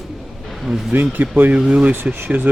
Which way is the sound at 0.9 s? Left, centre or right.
Right.